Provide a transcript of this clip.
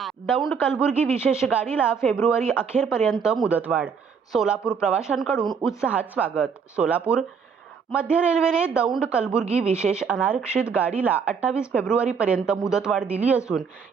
दौंड कलबुर्गी विशेष गाडीला फेब्रुवारी अखेरपर्यंत मुदतवाढ, सोलापूर प्रवाशांकडून उत्साहात स्वागत. सोलापूर. मध्य रेल्वेने दौंड कलबुर्गी विशेष अनारक्षित गाडीला 28 फेब्रुवारीपर्यंत मुदतवाढ दिली असून.